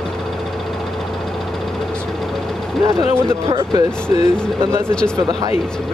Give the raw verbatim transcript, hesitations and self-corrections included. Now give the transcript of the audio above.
No, I don't know what the purpose is, unless it's just for the height.